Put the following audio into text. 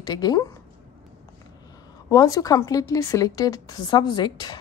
Again. Once you completely selected the subject,